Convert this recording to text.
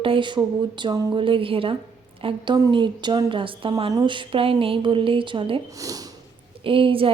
সবুজ জঙ্গলে ঘেরা, একদম নির্জন রাস্তা, মানুষ প্রায় নেই বললেই চলে। এই।